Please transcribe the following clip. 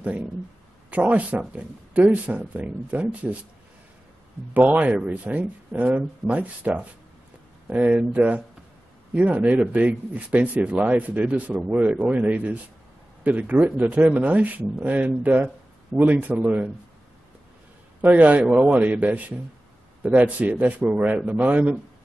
Try something, do something. Don't just buy everything. Make stuff. And you don't need a big, expensive lathe to do this sort of work. All you need is a bit of grit and determination and willing to learn. Okay, well, I won't earbash you, but that's it. That's where we're at at the moment.